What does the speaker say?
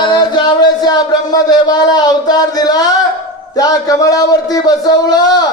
ज्यावेळेस या ब्रह्मदेवाला अवतार दिला, त्या कमळावरती बसवलं.